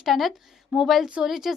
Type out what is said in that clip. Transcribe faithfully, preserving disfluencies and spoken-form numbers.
ठाण्यात मोबाईल चोरीचे.